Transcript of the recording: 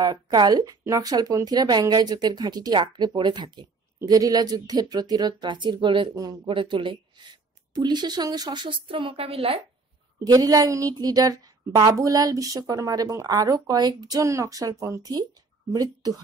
কাল নকশালপন্থীরা বেঙ্গাইজোতের ঘাঁটিটি আঁকড়ে পড়ে থাকে। গেরিলা যুদ্ধের প্রতিরোধ প্রাচীর গড়ে তোলে। পুলিশের সঙ্গে সশস্ত্র মোকাবিলায় guerrilla unit leader Babulal বিশ্বকর্মার এবং আরো কয়েকজন নকশালপন্থী মৃত্যু হয়।